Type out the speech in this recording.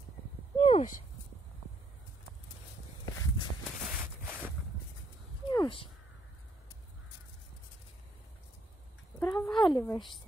Нюш. Нюш. Проваливаешься.